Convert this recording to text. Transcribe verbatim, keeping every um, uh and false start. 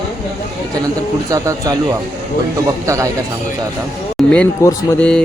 त्याच्यानंतर पुढचं आता चालू आहे, पण तो बघता काय काय सांगूचा. आता मेन कोर्समध्ये.